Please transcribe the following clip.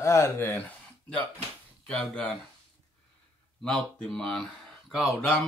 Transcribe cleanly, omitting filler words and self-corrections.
Ääreen ja käydään nauttimaan Khao.